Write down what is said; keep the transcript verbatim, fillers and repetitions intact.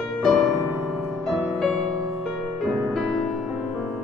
(no speech)